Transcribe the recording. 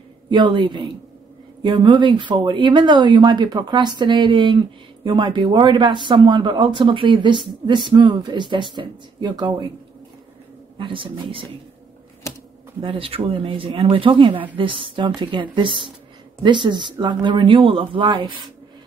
You're leaving. You're moving forward. Even though you might be procrastinating, you might be worried about someone, but ultimately this move is destined. You're going. That is amazing. That is truly amazing. And we're talking about this, don't forget, this is like the renewal of life.